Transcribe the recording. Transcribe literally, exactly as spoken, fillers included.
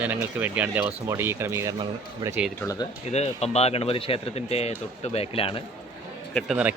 ജനങ്ങൾക്ക് വേണ്ടിയാണ് ദേവസ്വം ബോർഡ് ഈ ക്രമീകരണം ഇവിടെ ചെയ്തിട്ടുള്ളത്. ഇത് പമ്പാ ഗണപതി ക്ഷേത്രത്തിന്റെ തൊട്ട് ബാക്കിലാണ്. കെട്ട് നിറ.